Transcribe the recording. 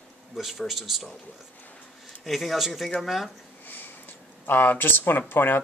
Was first installed with. Anything else you can think of, Matt? Just want to point out